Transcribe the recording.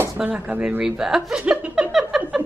Just feel like I've been rebirthed.